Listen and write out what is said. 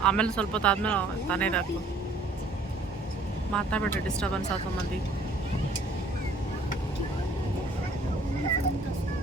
ಆಮೇಲೆ ಸ್ವಲ್ಪ ಹೊತ್ತು ಆದ್ಮೇಲೆ ತಾನೇ ಇದಾಗ್ತದೆ. ಮಾತಾಡ್ಬೇಡ್ರಿ, ಡಿಸ್ಟರ್ಬೆನ್ಸ್ ಆತ ಮಂದಿ.